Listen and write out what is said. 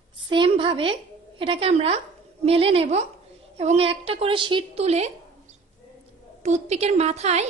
সেমভাবে এটাকে আমরা মেলে নেব এবং একটা করে শীট তুলে টুথপিকের মাথায়।